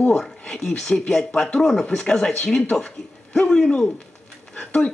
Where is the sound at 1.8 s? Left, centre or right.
Centre.